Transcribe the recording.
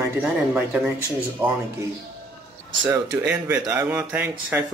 99 and my connection is on again. So to end with, I want to thank Saifur